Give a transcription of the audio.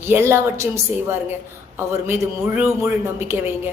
எல்லாவற்றையும் செய்வாருங்க. அவர் மீது முழு முழு நம்பிக்கை வைங்க.